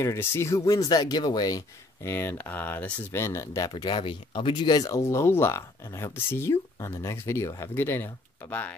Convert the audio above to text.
To see who wins that giveaway. And this has been Dapper Draby. I'll bid you guys alola, and I hope to see you on the next video. Have a good day now. Bye-bye.